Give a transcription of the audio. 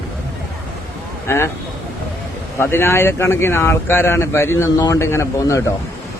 പതിനായിരക്കണക്കിന് ആൾക്കാരാണ് വരി നിന്നുകൊണ്ട് ഇങ്ങനെ പോകുന്നത് കേട്ടോ.